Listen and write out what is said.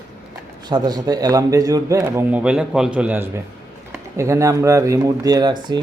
সাথে সাথে অ্যালার্ম বেজে উঠবে এবং মোবাইলে কল চলে আসবে। এখানে আমরা রিমোট দিয়ে রাখছি।